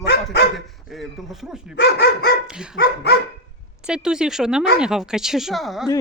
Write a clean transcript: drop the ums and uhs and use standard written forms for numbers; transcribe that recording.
Лопата піде в довгосрочну відпустку, да? Це Тузік що, на мене гавка чи що? Да.